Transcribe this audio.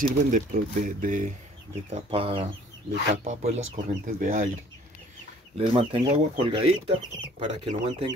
Sirven de tapa pues las corrientes de aire. Les mantengo agua colgadita para que no mantenga.